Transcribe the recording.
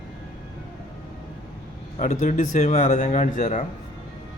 അടുത്തൊരു ഡിസൈൻ വേറെ ഞാൻ കാണിച്ചു തരാം.